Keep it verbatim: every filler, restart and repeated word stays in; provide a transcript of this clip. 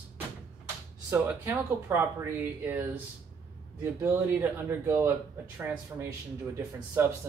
So a chemical property is the ability to undergo a, a transformation to a different substance.